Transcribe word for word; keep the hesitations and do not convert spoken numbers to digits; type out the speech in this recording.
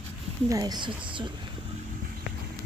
ใหญ่สุดๆ